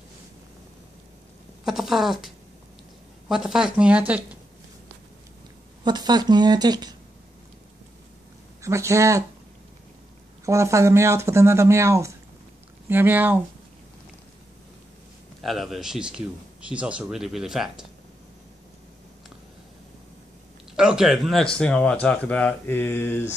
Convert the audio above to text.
What the fuck? What the fuck, Niantic? What the fuck, Niantic? I'm a cat. I want to fight a meow with another meow. Meow meow. I love her. She's cute. She's also really, really fat. Okay, the next thing I want to talk about is